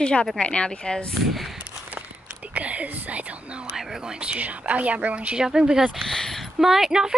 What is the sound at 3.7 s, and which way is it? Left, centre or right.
Speech, centre.